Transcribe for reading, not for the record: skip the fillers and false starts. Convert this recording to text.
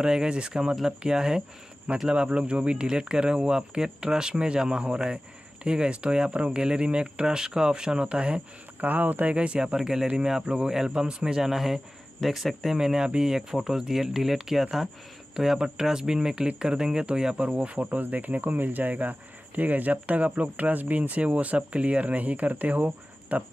रहेगा, जिसका मतलब क्या है, मतलब आप लोग जो भी डिलीट कर रहे हो वो आपके ट्रश में जमा हो रहा है। ठीक है, तो यहाँ पर गैलरी में एक ट्रश का ऑप्शन होता है, कहाँ होता है गाइस, यहाँ पर गैलरी में आप लोगों को एल्बम्स में जाना है। देख सकते हैं मैंने अभी एक फ़ोटोज़ डिलीट किया था, तो यहाँ पर ट्रैश बिन में क्लिक कर देंगे तो यहाँ पर वो फ़ोटोज़ देखने को मिल जाएगा। ठीक है, जब तक आप लोग ट्रैश बिन से वो सब क्लियर नहीं करते हो तब।